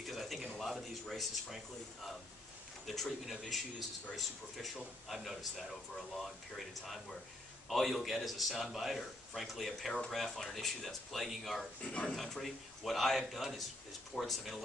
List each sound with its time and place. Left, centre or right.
0.0 s a sound: centre
0.6 s a man's voice: centre
2.9 s a man's voice: centre
5.0 s a man's voice: centre
11.8 s speech: left
12.1 s a man's voice: centre